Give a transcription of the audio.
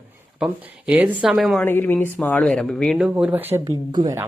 അപ്പം ഏത് സമയമാണെങ്കിലും ഇനി സ്മാൾ വരാം, വീണ്ടും ഒരു പക്ഷേ ബിഗ് വരാം.